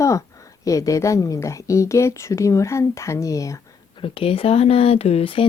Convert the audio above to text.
예, 4단입니다. 이게 줄임을 한 단이에요. 그렇게 해서 하나, 둘, 셋,